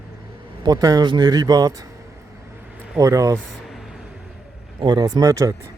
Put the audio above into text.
Potężny ribat oraz meczet.